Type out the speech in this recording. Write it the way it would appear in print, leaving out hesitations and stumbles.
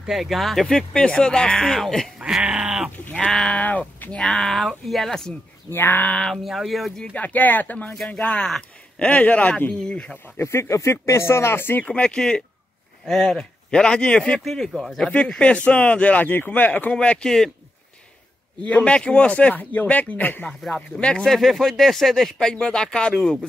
Pegar. Eu fico pensando assim. Miau, miau, miau. E ela assim, miau, miau. E eu digo, quieta, mangangá. É, Gerardinho? Bicha, eu fico pensando assim, como é que... Era. Gerardinho, eu fico pensando, Gerardinho, como é que você... Como é que você fez foi descer desse pé de mandacaru?